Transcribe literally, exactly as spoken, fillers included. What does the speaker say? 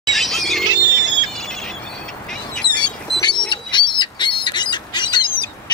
(no speech)